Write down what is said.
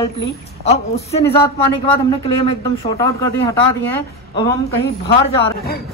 ली। अब उससे निजात पाने के बाद हमने क्लेम एकदम शॉर्ट आउट कर दिए, हटा दिए हैं। अब हम कहीं बाहर जा रहे हैं।